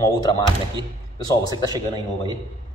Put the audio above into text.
Uma outra máquina aqui. Pessoal, você que tá chegando aí novo aí,